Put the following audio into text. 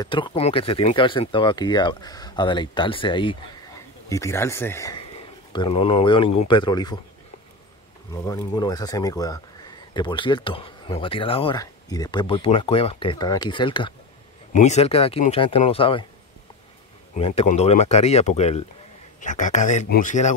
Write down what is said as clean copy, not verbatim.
Estos como que se tienen que haber sentado aquí a deleitarse ahí y tirarse. Pero no veo ningún petroglifo. No veo ninguno de esas semicuevas. Que por cierto, me voy a tirar ahora y después voy por unas cuevas que están aquí cerca. Muy cerca de aquí, mucha gente no lo sabe. Mucha gente con doble mascarilla porque la caca del murciélago.